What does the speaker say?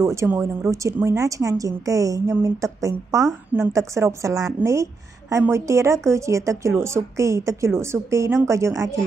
លក់ជាមួយនឹងរសជាតិមួយណាឆ្ងាញ់ជាងគេ។ ខ្ញុំមានទឹកប៉េងប៉ោះនិងទឹកស្រូបសាឡាត់នេះ ហើយមួយទៀតគឺជាទឹកជ្រលក់ស៊ូគី។ ទឹកជ្រលក់ស៊ូគីហ្នឹងក៏យើងអាចជ្រ